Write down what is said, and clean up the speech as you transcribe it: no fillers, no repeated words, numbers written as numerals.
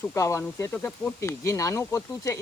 સુકાવાનું છે? તો કે પોટી જે નાનું પોતું છે.